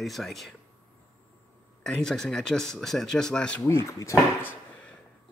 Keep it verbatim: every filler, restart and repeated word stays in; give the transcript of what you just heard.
He's like, and he's like saying, I just said just last week we talked.